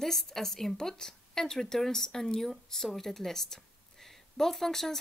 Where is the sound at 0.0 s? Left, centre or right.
Centre.